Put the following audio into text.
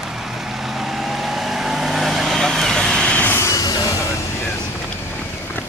Yes.